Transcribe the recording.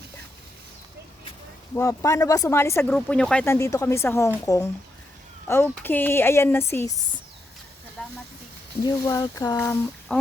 Wow, paano ba sumali sa grupo nyo kahit nandito kami sa Hong Kong? Okay, ayan na, sis. Salamat, sis. You're welcome.